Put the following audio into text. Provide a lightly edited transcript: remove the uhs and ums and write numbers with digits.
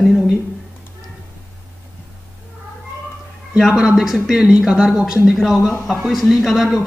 होगी। यहाँ पर आप देख सकते हैं लिंक आधार का ऑप्शन दिख रहा होगा आपको। इस लिंक आधार के।